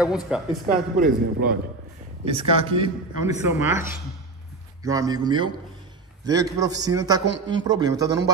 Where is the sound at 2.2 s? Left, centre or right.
Centre.